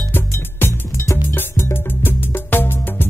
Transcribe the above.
(no speech)